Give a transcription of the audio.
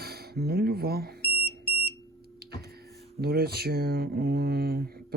Нульова. До речі,